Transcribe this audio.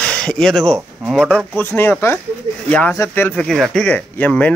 ये देखो मोटर कुछ नहीं होता है, यहाँ से तेल फेंकेगा, ठीक है। ये मेन।